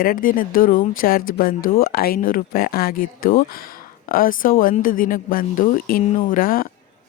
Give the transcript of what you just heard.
2 ದಿನದ್ದು room charge ಬಂದು 500 ರೂಪಾಯಿ ಆಗಿತ್ತು. ಸೊ ಒಂದು ದಿನಕ್ಕೆ ಬಂದು 200.